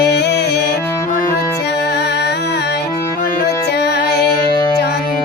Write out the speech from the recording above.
মন চায়, মন চায়।